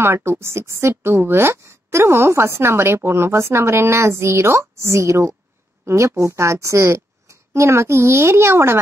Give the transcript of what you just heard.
2 6 2. திரும்பவும் ஃபர்ஸ்ட் நம்பரே போடணும். ஃபர்ஸ்ட் நம்பர் என்ன? 0 0. இங்கே போட்டாச்சு. இங்கே நமக்கு ஏரியாவோட